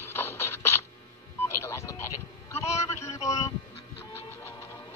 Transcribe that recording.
Take a last look, Patrick. Goodbye, Bikini Bottom.